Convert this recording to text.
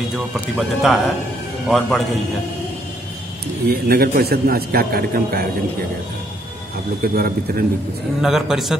जो प्रतिबद्धता है और बढ़ गई है। ये नगर परिषद में आज क्या कार्यक्रम का आयोजन किया गया था? आप लोग के द्वारा वितरण भी कुछ? नगर परिषद।